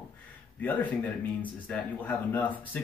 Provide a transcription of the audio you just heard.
The other thing that it means is that you will have enough